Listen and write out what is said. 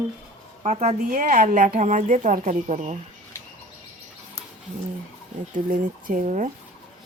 পাতা দিয়ে আর ল্যাঠা মাছ দিয়ে তরকারি করব। তুলে নিচ্ছে এইভাবে।